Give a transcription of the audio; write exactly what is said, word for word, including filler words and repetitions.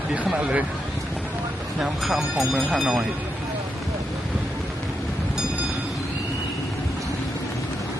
ดีขนาดเลย ยามค่ำของเมืองฮานอย